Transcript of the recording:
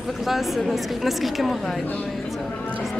Виклалася наскільки могла, я думаю, це.